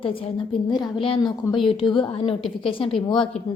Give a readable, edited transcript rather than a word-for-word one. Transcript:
വെച്ചായിരുന്നു. അപ്പോൾ ഇന്ന് രാവിലെ ഞാൻ നോക്കുമ്പോൾ യൂട്യൂബ് ആ നോട്ടിഫിക്കേഷൻ റിമൂവ് ആക്കിയിട്ടുണ്ട്.